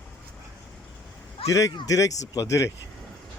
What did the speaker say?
Direkt direkt zıpla direkt.